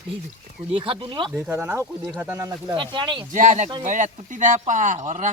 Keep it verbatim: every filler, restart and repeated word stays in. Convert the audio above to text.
કોઈ દેખાતું નહીં હો. દેખાતા ના હો, કોઈ દેખાતા ના ના. એ ટેણી. જ્યાં ને બૈડા તૂટી જાય પા. વર.